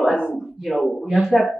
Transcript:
And we have that.